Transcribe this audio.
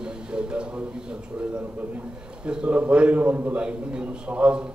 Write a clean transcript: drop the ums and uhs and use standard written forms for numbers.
मान्छेहरूलाई अथवा बिचमा छोडेर जानुपर्ने त्यस्तो र बहिर्गमनको लागि पनि एकदम सहज।